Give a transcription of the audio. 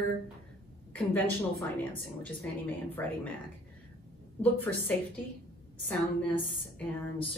Conventional financing, which is Fannie Mae and Freddie Mac. Look for safety, soundness, and